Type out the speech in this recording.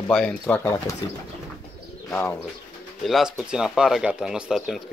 Baie în troaca la căței. N-am văzut. Îi las puțin afară, gata, nu stă atent cu